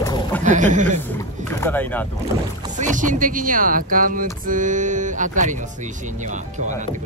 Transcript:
釣れたらいいなと思ってます。水深的には赤ムツあたりの水深には今日はなってくる。